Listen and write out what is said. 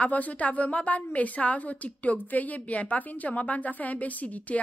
Avan zot avoy mwa bann mesaz lor TikTok, veye bien, pa vinn dir mwa bann zafer inbesilite.